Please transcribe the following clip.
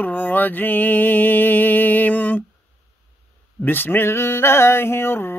الرجيم. بسم الله.